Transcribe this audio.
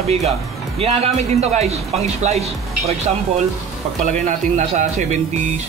Biga. Ginagamit din to guys, pang splice. For example, pagpalagay natin nasa 70